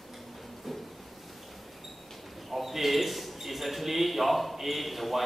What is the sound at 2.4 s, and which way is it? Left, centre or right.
A man's voice, centre.